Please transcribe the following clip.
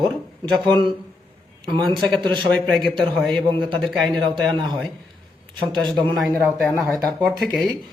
যখন মঞ্চ ৭১-এর সবাই প্রায় গ্রেপ্তার হয় এবং তাদেরকে আইনের আওতায় আনা হয়, সন্ত্রাস দমন আইনের আওতায় আনা হয়, তারপর থেকেই।